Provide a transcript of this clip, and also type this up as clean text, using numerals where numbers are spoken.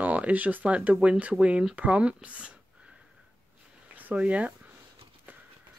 Is just like the Winterween prompts. So yeah.